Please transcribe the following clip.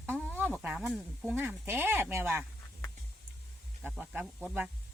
อ๋อบักหลามันผู้งามแท้แม่ว่า กับว่ากดว่า